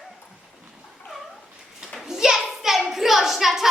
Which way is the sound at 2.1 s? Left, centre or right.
Centre.